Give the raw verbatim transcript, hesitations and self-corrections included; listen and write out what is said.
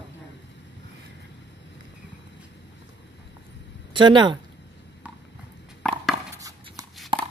Sana.